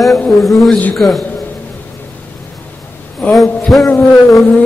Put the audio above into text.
है उरूज का, और फिर वो।